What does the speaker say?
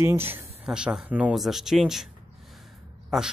Așa, 95, așa.